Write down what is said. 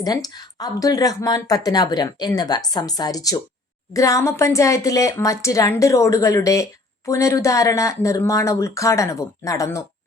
President Abdul Rahman Pathanapuram എന്നിവർ സംസാരിച്ചു. ഗ്രാമപഞ്ചായത്തിലെ മറ്റ് രണ്ട് റോഡുകളുടെ പുനരുദ്ധാരണ നിർമ്മാണ ഉദ്ഘാടനവും നടന്നു.